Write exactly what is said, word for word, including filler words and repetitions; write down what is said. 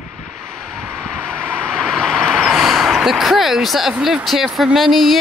The crows that have lived here for many years.